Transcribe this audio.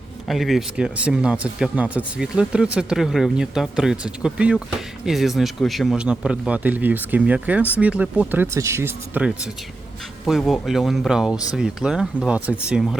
Львівське 17,15 світле 33 гривні та 30 копійок. І зі знижкою ще можна придбати львівське м'яке світле по 36,30. Пиво Льовенбрау світле 27 гривень.